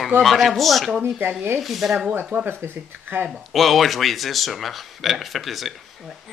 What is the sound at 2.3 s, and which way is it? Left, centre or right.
Speech, right.